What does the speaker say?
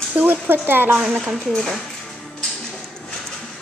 Who would put that on the computer?